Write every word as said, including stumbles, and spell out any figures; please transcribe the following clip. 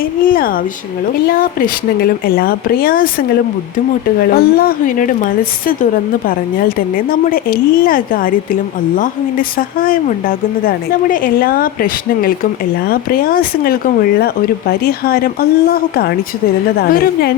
എല്ലാ ആവശ്യങ്ങളും എല്ലാ പ്രശ്നങ്ങളും എല്ലാ പ്രയാസങ്ങളും ബുദ്ധിമുട്ടുകളും അള്ളാഹുവിനോട് മനസ്സ് തുറന്ന് പറഞ്ഞാൽ തന്നെ നമ്മുടെ എല്ലാ കാര്യത്തിലും അള്ളാഹുവിന്റെ സഹായം ഉണ്ടാകുന്നതാണ്. നമ്മുടെ എല്ലാ പ്രശ്നങ്ങൾക്കും എല്ലാ പ്രയാസങ്ങൾക്കുമുള്ള ഒരു പരിഹാരം അള്ളാഹു കാണിച്ചു തരുന്നതാണ്. വെറും.